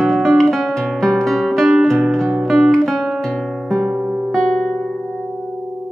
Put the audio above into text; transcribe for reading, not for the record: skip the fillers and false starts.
(no speech)